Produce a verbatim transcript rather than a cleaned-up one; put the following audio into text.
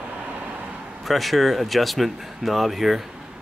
Pressure adjustment knob here.